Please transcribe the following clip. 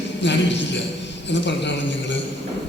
ഞാനും ഇരിക്കില്ല എന്ന് പറഞ്ഞിട്ടാണ് ഞങ്ങൾ.